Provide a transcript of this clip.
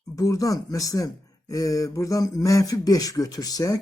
Buradan məsələn, buradan mənfi 5 götürsək,